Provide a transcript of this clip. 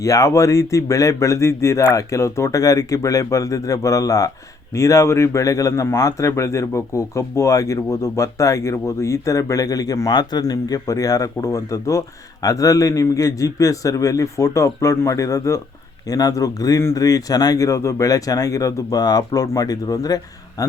ಯಾವ ರೀತಿ ಬೆಳೆ ಬೆಳೆದಿದ್ದೀರಾ, ಕೆಲವು ತೋಟಗಾರಿಕೆ ಬೆಳೆ ಬೆಳೆದಿದ್ರೆ ಬರಲ್ಲ, ನೀರಾವರಿ ಬೆಳೆಗಳನ್ನು ಮಾತ್ರ ಬೆಳೆದಿರಬೇಕು. ಕಬ್ಬು ಆಗಿರ್ಬೋದು, ಭತ್ತ ಆಗಿರ್ಬೋದು, ಈ ಥರ ಬೆಳೆಗಳಿಗೆ ಮಾತ್ರ ನಿಮಗೆ ಪರಿಹಾರ ಕೊಡುವಂಥದ್ದು. ಅದರಲ್ಲಿ ನಿಮಗೆ GPS ಸರ್ವೆಯಲ್ಲಿ ಫೋಟೋ ಅಪ್ಲೋಡ್ ಮಾಡಿರೋದು ಏನಾದರೂ ಗ್ರೀನ್ರಿ ಚೆನ್ನಾಗಿರೋದು, ಬೆಳೆ ಚೆನ್ನಾಗಿರೋದು ಅಪ್ಲೋಡ್ ಮಾಡಿದರು ಅಂದರೆ.